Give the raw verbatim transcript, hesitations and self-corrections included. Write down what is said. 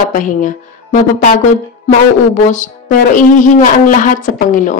Pahinga. Mapapagod, mauubos, pero ihihinga ang lahat sa Panginoon.